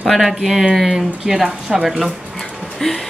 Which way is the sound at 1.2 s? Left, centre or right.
Centre.